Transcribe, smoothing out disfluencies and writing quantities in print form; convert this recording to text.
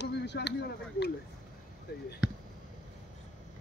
को भी विश्वास नहीं हो रहा था कि गोल है। सही है।